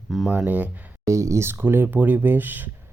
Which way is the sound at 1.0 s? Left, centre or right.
Right.